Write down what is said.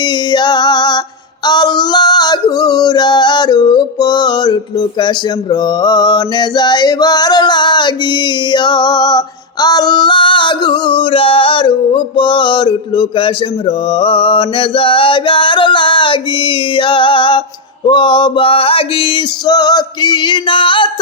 আল্লাহ ঘুরার উপর উঠল কাশেম রনে যাইবার লাগিয়া। আল্লাহ ঘুরার উপর উঠল কাশেম রনে যাইবার লাগিয়া। ও বাগি সকিনা।